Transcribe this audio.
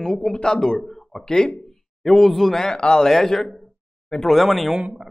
No computador, ok? Eu uso, né, a Ledger, sem problema nenhum.